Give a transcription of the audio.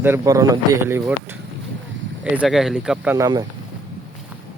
আমাদের বড় নদী হেলিবোট, এই জায়গায় হেলিকপ্টার নামে।